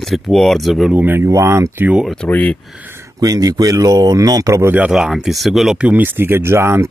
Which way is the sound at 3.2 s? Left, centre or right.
Right.